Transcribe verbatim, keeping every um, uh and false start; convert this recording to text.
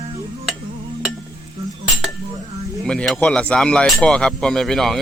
มันเหนียวคนละสามไร่พ่อครับพ่อแม่พี่น้อง。